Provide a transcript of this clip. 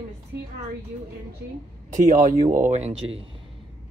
Is Trung. Truong.